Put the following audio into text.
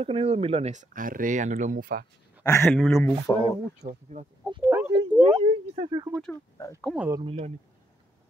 Que no hay dormilones. Arre, anulo mufa. Anulo mufa. Mucho. Ay, ay, ay, ay, se acercó mucho. ¿Cómo dormilones?